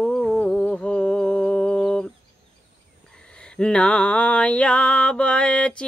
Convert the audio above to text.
हो। नायाबै।